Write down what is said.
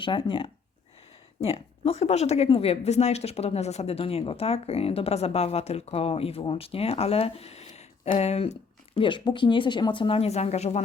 Nie. Nie. No chyba, że tak jak mówię, wyznajesz też podobne zasady do niego, tak? Dobra zabawa tylko i wyłącznie, ale wiesz, póki nie jesteś emocjonalnie zaangażowana